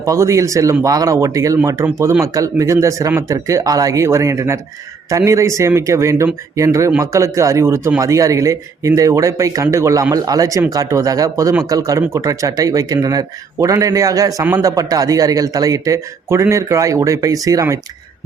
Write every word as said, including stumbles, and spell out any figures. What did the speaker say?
பகுதியில் செல்லும் வாகன ஓட்டிகள் மற்றும் பொதுமக்கள் மிகுந்த சிரமத்திற்கு ஆளாகி வருகின்றனர். தண்ணீரை சேமிக்க வேண்டும் என்று மக்களுக்கு அறிவுறுத்தும் அதிகாரிகளே இந்த உடைப்பை கண்டுகொள்ளாமல் அலட்சியம் காட்டுவதாக பொதுமக்கள் கடும் குற்றச்சாட்டை வைக்கின்றனர். உடனடியாக சம்பந்தப்பட்ட அதிகாரிகள் தலையிட்டு குடிநீர் குழாய் உடைப்பை சீரமைத்து.